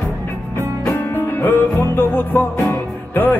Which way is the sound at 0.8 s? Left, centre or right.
Left.